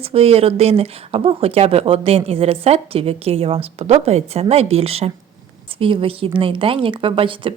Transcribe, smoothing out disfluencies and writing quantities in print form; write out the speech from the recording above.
Своєї родини або хоча б один із рецептів, який вам сподобається найбільше. Свій вихідний день, як ви бачите,